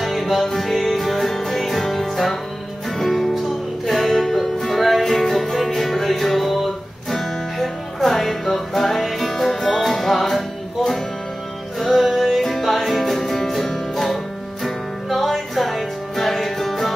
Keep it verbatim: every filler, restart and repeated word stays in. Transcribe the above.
บางทีก็ดูไม่ยุติธรรม ทุ่มเทเพื่ออะไรก็ไม่มีประโยชน์ เห็นใครต่อใครก็มองผ่านพ้น เลยไปกันจนหมด น้อยใจทำไมคนเรา